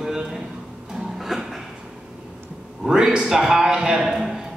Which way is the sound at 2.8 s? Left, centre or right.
Centre.